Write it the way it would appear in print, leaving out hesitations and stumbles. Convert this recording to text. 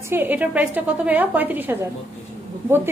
এটার প্রাইসটা কত ভাইয়া? 35,000।